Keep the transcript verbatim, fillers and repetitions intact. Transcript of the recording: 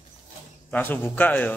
Langsung buka ya.